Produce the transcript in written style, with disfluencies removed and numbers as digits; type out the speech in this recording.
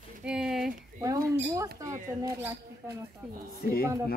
Fue un gusto tenerla aquí con nosotros. Sí. Cuando